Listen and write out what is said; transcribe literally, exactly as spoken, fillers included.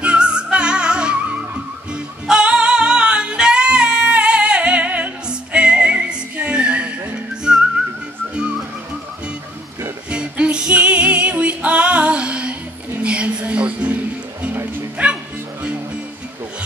You spy on them spells cast. And here we are in heaven.